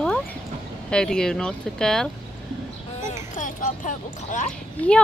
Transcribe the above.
How do you know it's a girl? Because it's got a purple colour. Yeah.